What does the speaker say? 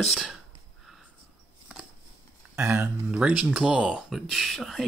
And Raging Claw, which I